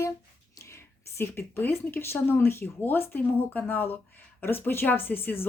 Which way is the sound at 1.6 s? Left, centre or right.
Left.